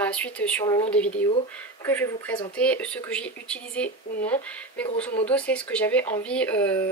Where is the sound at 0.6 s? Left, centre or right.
Centre.